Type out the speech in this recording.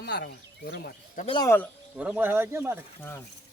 અમારા ઢોરો માટે. તબેલા વાળો ઢોરો મોય હવે ક્યાં મારે? હા.